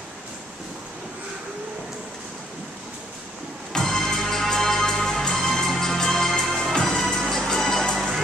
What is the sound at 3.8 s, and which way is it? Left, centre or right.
Music, centre.